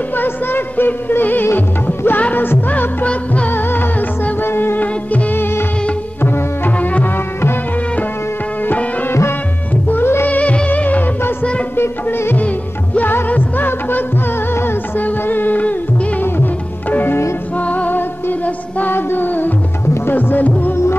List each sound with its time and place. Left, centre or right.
0.2 s music: left
2.7 s music of bollywood: left
4.5 s music: left
4.7 s music: left
10.2 s music of bollywood: left
11.7 s music: left
16.9 s music: left
17.6 s music: left
18.8 s female singing: left
20.1 s music: left